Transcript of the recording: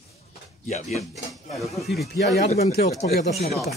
Ja wiem. Filip, ja jadłem, ty odpowiadasz na pytanie.